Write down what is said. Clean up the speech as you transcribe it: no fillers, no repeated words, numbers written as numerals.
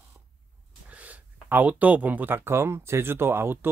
아웃도어본부.com, 제주도.